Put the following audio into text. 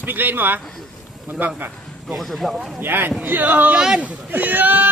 Biglain mo ha. Mag-back ka. Yan. Yan! Yan!